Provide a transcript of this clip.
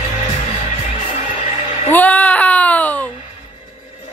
Wow!